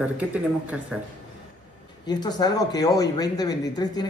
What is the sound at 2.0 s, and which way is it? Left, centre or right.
Speech, centre.